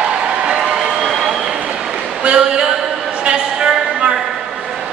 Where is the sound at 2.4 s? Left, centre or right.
Centre.